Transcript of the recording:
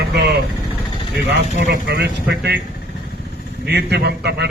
ఈ రాష్ట్రంలో ప్రవేశపెట్టి నీతివంతమైన.